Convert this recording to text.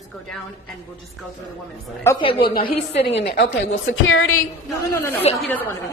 Go down and we'll just go through the women's side. Okay, well, no, he's sitting in there. Okay, well, security. No. He doesn't want to be.